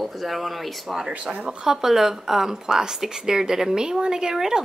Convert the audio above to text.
Because I don't want to waste water. So I have a couple of plastics there that I may want to get rid of.